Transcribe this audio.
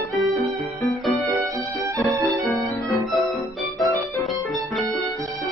(no speech)